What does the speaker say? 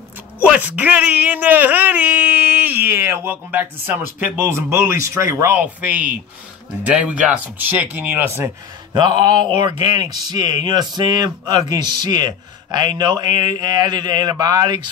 What's goody in the hoodie? Yeah, welcome back to Summer's Pitbulls and Bullies Straight Raw Feed. Today we got some chicken, you know what I'm saying? All organic shit, you know what I'm saying? Fucking shit. Ain't no added antibiotics.